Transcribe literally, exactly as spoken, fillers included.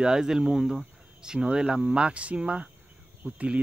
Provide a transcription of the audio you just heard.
Del mundo, sino de la máxima utilidad.